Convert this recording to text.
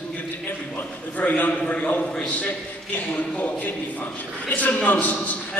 Give to everyone, the very young, the very old, the very sick, people with poor kidney function. It's a nonsense.